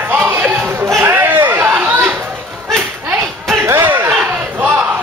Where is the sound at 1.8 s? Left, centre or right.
Right.